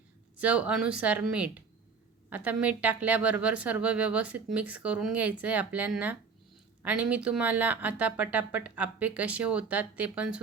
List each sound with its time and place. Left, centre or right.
0.3 s a woman's voice: centre